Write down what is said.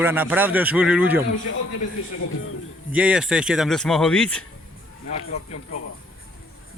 Która naprawdę służy ludziom. Gdzie jesteście tam ze Smochowic? My akurat Piątkowa.